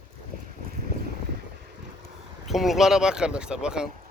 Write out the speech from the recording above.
Tumluklara bak kardeşler, bakın.